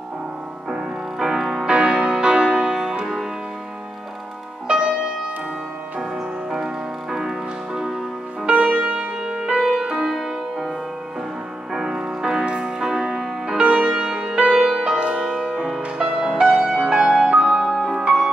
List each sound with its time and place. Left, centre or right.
0.7 s music: centre
4.6 s music: right
5.9 s music: centre
8.5 s music: right
9.2 s music: right
11.7 s music: centre
14.5 s music: centre
15.8 s music: right
16.2 s music: centre